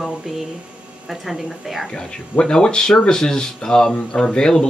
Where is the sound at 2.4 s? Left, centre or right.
Left.